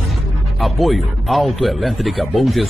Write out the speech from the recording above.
Apoio Autoelétrica Bom Jesus.